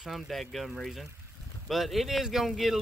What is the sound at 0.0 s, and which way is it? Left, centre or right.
Speech, centre.